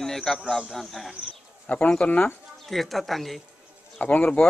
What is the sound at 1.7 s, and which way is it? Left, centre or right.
Speech, left.